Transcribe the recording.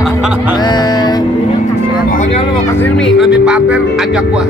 Pokoknya lu mau kesini lebih paten ajak gua.